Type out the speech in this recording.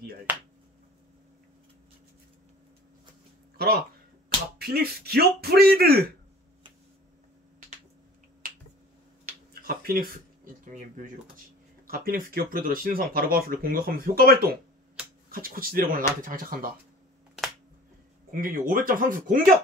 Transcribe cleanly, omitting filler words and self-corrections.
DR. 가라! 가피닉스 기어프리드! 가피닉스 묘지로 가지. 가피닉스 기어프리드로 신성 바르바로스를 공격하면서 효과 발동! 카치코치 드래곤을 나한테 장착한다. 공격이 500점 상수 공격!